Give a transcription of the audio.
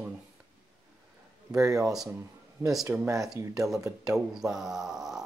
One. Very awesome. Mr. Matthew Dellavedova.